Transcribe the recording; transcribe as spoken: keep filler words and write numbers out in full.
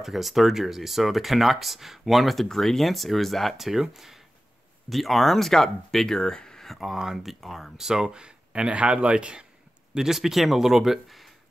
Because third jersey. So the Canucks one with the gradients, it was that too. The arms got bigger on the arm. So, and it had like, they just became a little bit